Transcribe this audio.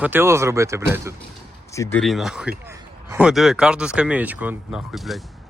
Хватило зробити, блядь, тут. В цій дирі, нахуй. О, диви, кожну скамеечку, вон, нахуй, блядь.